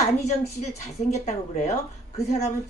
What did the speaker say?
안희정 씨를 잘생겼다고 그래요? 그 사람은.